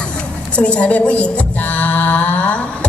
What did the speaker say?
สุริชัยเป็นผู้หญิง จ๋า